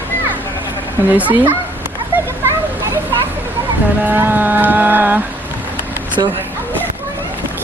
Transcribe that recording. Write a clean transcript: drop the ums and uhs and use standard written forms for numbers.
Can you see? Tada. So.